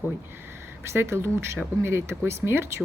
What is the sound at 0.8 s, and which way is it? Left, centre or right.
A woman's voice, right.